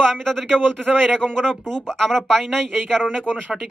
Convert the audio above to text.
আমি তাদেরকে বলতেছি ভাই এরকম কোনো প্রুফ আমরা পাই নাই, এই কারণে কোনো সঠিক।